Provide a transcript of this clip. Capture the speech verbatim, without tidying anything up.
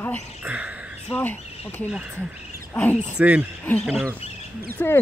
Drei, zwei, okay, noch zehn. Eins. Zehn, genau. Zehn.